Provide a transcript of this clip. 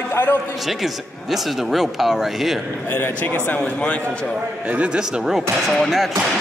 I don't think chickens. This is the real power right here. Hey, that chicken sandwich mind control. Hey, this is the real power. It's all natural.